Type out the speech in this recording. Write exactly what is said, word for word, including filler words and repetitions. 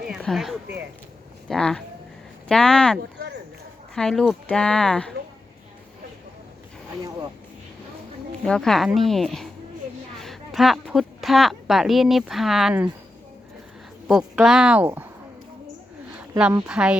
ค่ะ จ้า จ้า ถ่ายรูปจ้า เดี๋ยวค่ะ อันนี้ พระพุทธปรินิพพาน ปกเกล้า ลำไพ.